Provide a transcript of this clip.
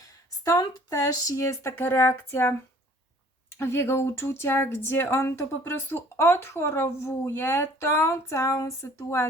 Stąd też jest taka reakcja w jego uczuciach, gdzie on to po prostu odchorowuje tą całą sytuację.